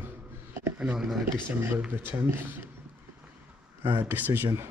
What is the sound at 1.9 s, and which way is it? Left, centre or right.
Speech, right.